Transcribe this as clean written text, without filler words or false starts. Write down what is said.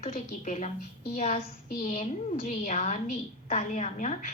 উত্তরে কি পেলাম? ইয়াসিয়েন্দ্রিয়ানি। তাহলে আমরা